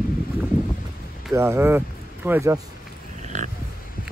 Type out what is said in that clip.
Yeah, come here, Jess.